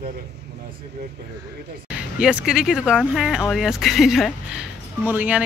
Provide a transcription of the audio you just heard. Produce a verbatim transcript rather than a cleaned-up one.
ये अस्करी की दुकान है और ये अस्करी जो है मुर्गियाँ।